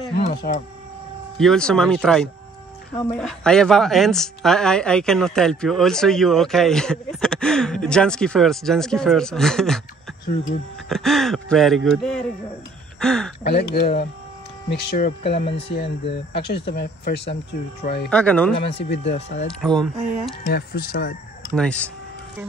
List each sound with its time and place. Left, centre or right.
0.1 s a sound: left
1.4 s speech: centre
10.2 s speech: left
10.9 s speech: centre
13.4 s speech: left
18.1 s speech: centre
18.8 s speech: left
19.1 s speech: left
19.6 s speech: centre
20.4 s speech: left
21.5 s speech: centre